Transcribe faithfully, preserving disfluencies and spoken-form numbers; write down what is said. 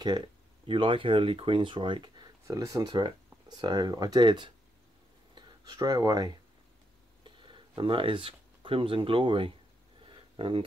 It. You like early Queensryche, so listen to it. So I did straight away, and that is Crimson Glory. And